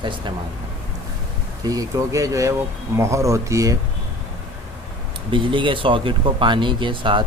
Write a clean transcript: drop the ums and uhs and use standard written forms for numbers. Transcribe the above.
इस्तेमाल करें, ठीक है, क्योंकि जो है वो मोहर होती है। बिजली के सॉकेट को पानी के साथ।